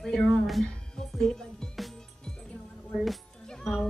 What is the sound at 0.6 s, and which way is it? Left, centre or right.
Music, centre.